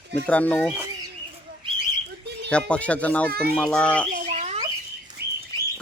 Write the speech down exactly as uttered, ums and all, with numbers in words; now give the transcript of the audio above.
मित्रांनो, ह्या पक्षाचं नाव तुम्हाला.